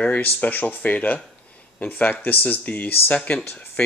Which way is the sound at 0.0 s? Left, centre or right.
Left.